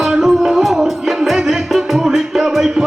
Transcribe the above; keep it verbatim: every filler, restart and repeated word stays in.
எண்ணெய் தேய்த்து குளிக்க வைப்பானோ.